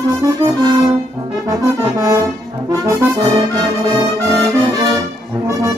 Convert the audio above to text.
(no speech)